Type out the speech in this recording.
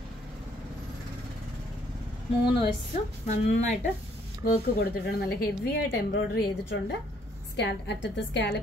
മൂന്ന് വശത്തും നന്നായിട്ട് വർക്ക് കൊടുത്തിട്ടുണ്ട്. നല്ല ഹെവി ആയിട്ട് എംബ്രോയ്ഡറി ചെയ്തിട്ടുണ്ട്. അറ്റത്ത് സ്കാലപ്പ്.